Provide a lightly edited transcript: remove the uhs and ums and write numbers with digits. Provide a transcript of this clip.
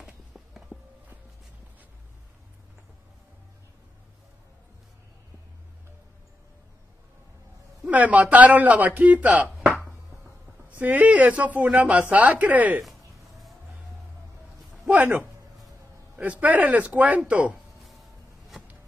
Me mataron la vaquita. Sí, eso fue una masacre. Bueno, esperen, les cuento.